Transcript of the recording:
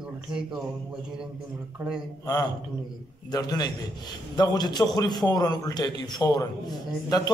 الټۍ کو وجود هم پې مړ کړی دی. دردونه یې پې دا خو چې څه خوري فورا الټۍ کوي، فورا. دا.